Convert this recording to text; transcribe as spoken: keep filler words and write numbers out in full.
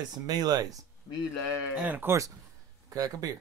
Some melees. Melee. And, of course, crack a beer.